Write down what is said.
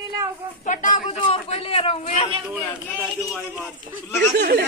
पटाखो तो और कोई ले रहा हूँ।